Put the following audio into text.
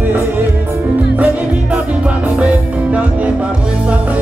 Se li finn pa finn pou arive, nanye pa pou efase.